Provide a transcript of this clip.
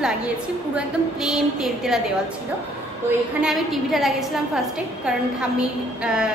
লাগিয়েছি, পুরো একদম প্লেন তেলতেলা দেওয়াল ছিল। তো এখানে আমি টিভিটা লাগিয়েছিলাম ফার্স্টে, কারণ ঠাম্মি।